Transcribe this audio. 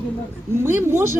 Ми можемо.